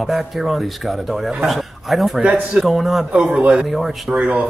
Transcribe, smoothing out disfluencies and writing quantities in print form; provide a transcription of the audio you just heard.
Back there on he's got a that looks. I don't. That's just going on overlay the arch right off.